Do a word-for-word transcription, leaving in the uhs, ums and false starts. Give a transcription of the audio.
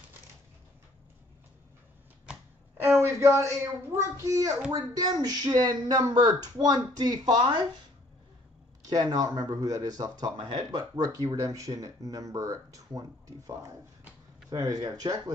And we've got a rookie redemption number twenty-five. Cannot remember who that is off the top of my head, but rookie redemption number twenty-five. If anybody's got a check,